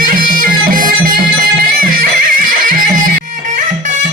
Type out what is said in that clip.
(no speech)